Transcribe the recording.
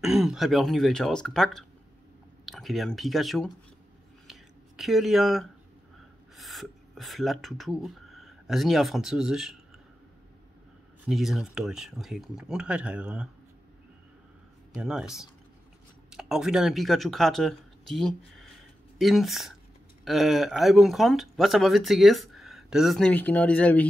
Habe ja auch nie welche ausgepackt. Okay, wir haben Pikachu. Kirlia. Flatutu. Also sind die auf Französisch? Ne, die sind auf Deutsch. Okay, gut. Und Heiteira. Ja, nice. Auch wieder eine Pikachu-Karte, die ins Album kommt. Was aber witzig ist, das ist nämlich genau dieselbe.